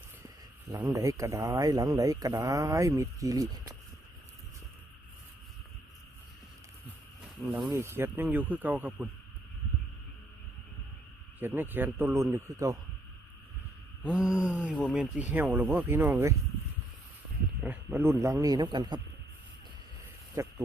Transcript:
หลังใดก็ได้ หลังใดก็ได้ มิดจีรี หลังนี้เขียดยังอยู่คือเก่าครับคุณ เขียดในแขนต้นลุนอยู่คือเก่า เฮ้ย บ่แม่นสิแห้วแล้วบ่พี่น้องเอ้ย มาลุ้นหลังนี้นำกันครับ จักตั